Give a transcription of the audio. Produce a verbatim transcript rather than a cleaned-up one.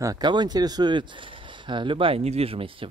Кого интересует любая недвижимость.